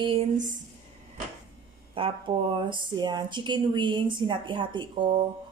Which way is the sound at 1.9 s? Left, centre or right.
Centre.